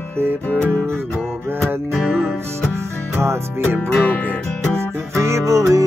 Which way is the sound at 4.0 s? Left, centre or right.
Left.